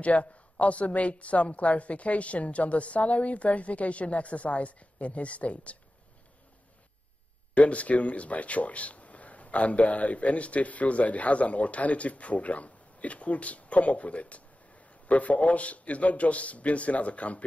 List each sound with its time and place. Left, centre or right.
0.0 s speech: left
7.5 s speech: left